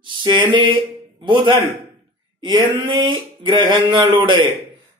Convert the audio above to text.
ശനി, ബുധൻ എന്നീ ഗ്രഹങ്ങളുടെ